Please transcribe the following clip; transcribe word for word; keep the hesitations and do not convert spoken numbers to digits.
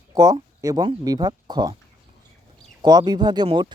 ক এবং বিভাগ খ। ক বিভাগে মোট।